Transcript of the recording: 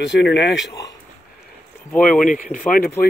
It's international. But boy, when you can find a place.